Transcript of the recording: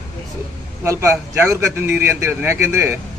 ಸ್ವಲ್ಪ ಜಾಗರೂಕತೆಯಿಂದ ಇರಿ ಅಂತ ಹೇಳ್ತೇನೆ. ಯಾಕೆಂದ್ರೆ